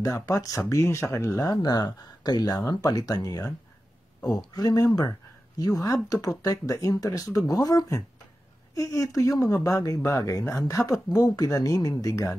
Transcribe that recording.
Dapat sabihin sa kanila na kailangan palitan niyo yan. Oh, remember, you have to protect the interest of the government. Eh, ito yung mga bagay-bagay na ang dapat mong pinaninindigan.